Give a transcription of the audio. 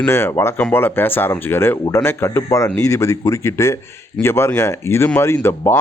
வழக்கம் போல் பேச ஆரம்பிச்சுக்காரு. உடனே கடுப்பான நீதிபதி குறுக்கிட்டு, இங்கே பாருங்க, இது மாதிரி இந்த